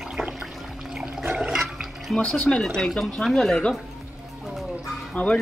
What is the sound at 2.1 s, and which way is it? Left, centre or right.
Speech, centre.